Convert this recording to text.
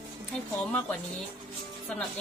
ให้พร้อมมากกว่านี้ สำหรับ